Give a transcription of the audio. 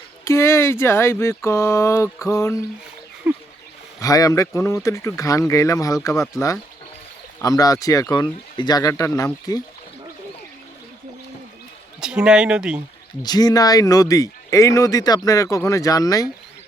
কে যাইবে কখন? ভাই, আমরা কোনো মতন একটু গান গাইলাম হালকা পাতলা। আমরা আছি এখন, এই জায়গাটার নাম কি? ঝিনাই নদী। ঝিনাই নদী। এই নদীতে আপনারা কখনো যান নাই?